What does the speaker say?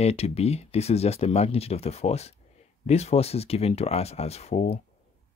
A to B. This is just the magnitude of the force. This force is given to us as 4.